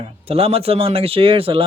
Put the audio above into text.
Salamat sa mga nag-share. Salamat.